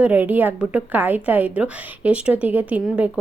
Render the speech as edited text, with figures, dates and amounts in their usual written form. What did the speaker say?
Ready ಆಗಿಬಿಟ್ಟು ಕಾಯ್ತಾಯಿದ್ರು, ಎಷ್ಟೊತ್ತಿಗೆ ತಿನ್ನಬೇಕು.